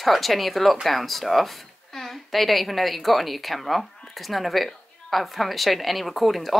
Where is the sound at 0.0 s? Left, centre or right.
Centre.